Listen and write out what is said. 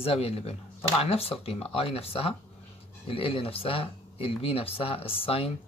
الزاوية اللي بينهم. طبعا نفس القيمة، I نفسها، ال L نفسها، ال B نفسها، ال sine.